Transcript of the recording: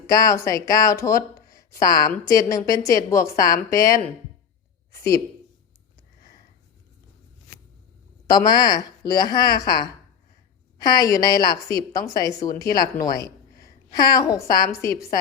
9 ใส่ 9 ทด 3 7 1 เป็น 7 บวก 3 เป็น 10 ต่อมาเหลือ 5 ค่ะ 5 อยู่ในหลัก 10 ต้องใส่ 0 ที่หลักหน่วย 5 6 30 ใส่